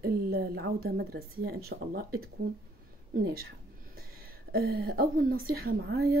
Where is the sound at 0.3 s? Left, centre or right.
Right.